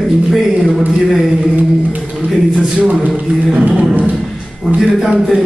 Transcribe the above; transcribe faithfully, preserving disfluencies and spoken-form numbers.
Impegno, vuol dire organizzazione, vuol dire lavoro, vuol dire tante.